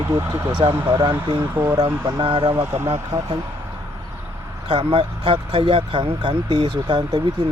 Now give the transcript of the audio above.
Khantīsudantavidhinā